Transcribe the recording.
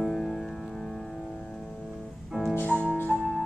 (no speech)